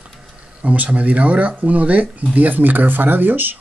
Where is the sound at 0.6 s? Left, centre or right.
Right.